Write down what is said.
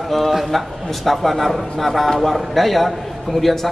Mustafa Narawardaya, kemudian.